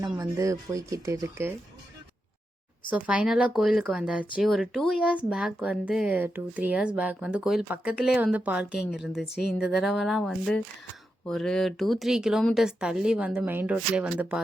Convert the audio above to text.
வந்து போய்கிட்டு இருக்குது. ஸோ ஃபைனலாக கோயிலுக்கு வந்தாச்சு. ஒரு 2 இயர்ஸ் பேக் வந்து, 2-3 இயர்ஸ் பேக் வந்து கோயில் பக்கத்துலேயே வந்து பார்க்கிங் இருந்துச்சு. இந்த தடவைலாம் வந்து ஒரு 2-3 கிலோமீட்டர்ஸ் தள்ளி வந்து மெயின் ரோட்லேயே வந்து.